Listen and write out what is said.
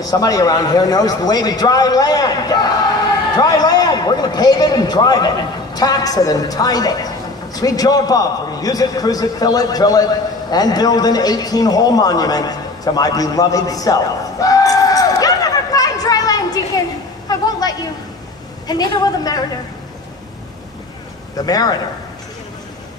Somebody around here knows the way to dry land. Dry land! We're going to pave it and drive it, tax it and tithe it. Sweet Joe above, we're going to use it, cruise it, fill it, drill it, and build an 18-hole monument to my beloved self. You'll never find dry land, Deacon. I won't let you. And neither will the Mariner. The Mariner?